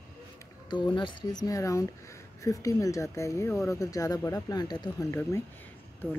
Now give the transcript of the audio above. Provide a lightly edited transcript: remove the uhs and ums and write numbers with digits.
तो नर्सरीज़ में अराउंड 50 मिल जाता है ये, और अगर ज़्यादा बड़ा प्लांट है तो 100 में। तो।